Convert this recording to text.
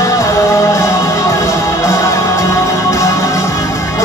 (no speech)